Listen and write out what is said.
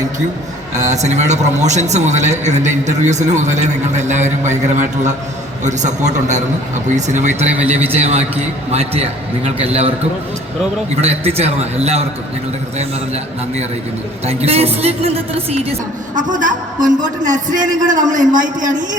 Thank you. സിനിമയുടെ promotions മുതലേ ഇതിന്റെ ഇന്റർവ്യൂസിന് മുതലേ നിങ്ങളുടെ എല്ലാവരും ഭയങ്കരമായിട്ടുള്ള ഒരു സപ്പോർട്ട് ഉണ്ടായിരുന്നു. അപ്പോൾ ഈ സിനിമ ഇത്രയും വലിയ വിജയമാക്കി മാറ്റിയ നിങ്ങൾക്ക് എല്ലാവർക്കും, ഇവിടെ എത്തിച്ചേർന്ന എല്ലാവർക്കും ഞങ്ങളുടെ ഹൃദയം നിറഞ്ഞ നന്ദി അറിയിക്കുന്നു. Thank you so much. ബേസ്ലിറ്റിന് എത്ര സീരിയസ്? അപ്പോൾ ഇതാ മുൻപോട്ട് നസ്രിയനും കൂടെ നമ്മൾ ഇൻവൈറ്റ് ചെയ്യാണ്. ഈ